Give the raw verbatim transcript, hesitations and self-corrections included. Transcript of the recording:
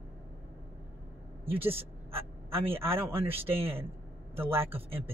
You just, I, I mean, I don't understand the lack of empathy.